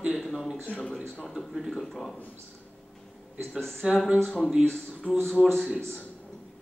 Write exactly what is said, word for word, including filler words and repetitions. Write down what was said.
The economic struggle, it's not the political problems. It's the severance from these two sources.